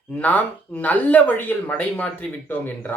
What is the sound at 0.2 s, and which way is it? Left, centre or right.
Speech, left.